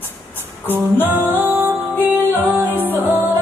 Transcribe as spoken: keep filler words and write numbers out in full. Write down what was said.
この広い空。